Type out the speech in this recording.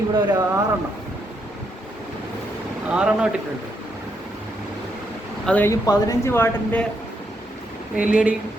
ഇവിടെ ഒരു ആറെണ്ണം ഇട്ടിട്ടുണ്ട്. അത് കഴിഞ്ഞ് 15 വാട്ടിന്റെ LED.